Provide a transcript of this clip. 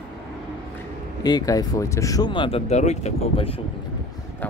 И кайфуйте. Шума от дороги такого большого нет. Там.